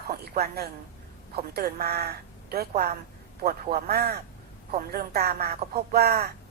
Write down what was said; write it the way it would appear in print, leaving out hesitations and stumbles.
ของอีกวันหนึ่ง ผมตื่นมาด้วยความปวดหัวมาก ผมลืมตามาก็พบว่า